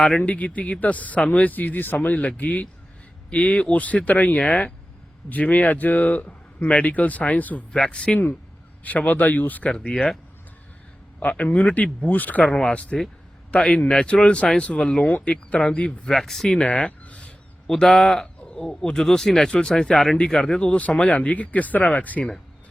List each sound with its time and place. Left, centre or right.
0.2 s speech: left
2.0 s speech: left
7.7 s speech: centre
9.6 s speech: centre
11.2 s speech: left
16.1 s speech: centre
16.6 s a sound: centre
17.7 s speech: centre